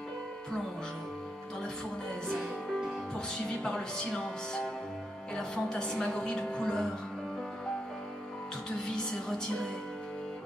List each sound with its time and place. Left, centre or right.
3.3 s a woman's voice: centre
8.6 s a woman's voice: centre